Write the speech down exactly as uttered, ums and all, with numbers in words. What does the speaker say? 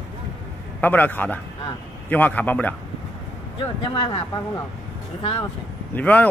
办不了卡的，啊，电话卡办不了。就电话卡办不了，你看我你不要。